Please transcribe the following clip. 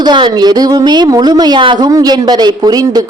தான் எதுவுமே முழுமையாகும் என்பதை புரிந்து.